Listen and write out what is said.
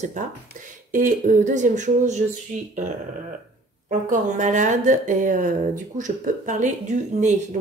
Sais pas. Et deuxième chose, je suis encore malade et du coup je peux parler du nez.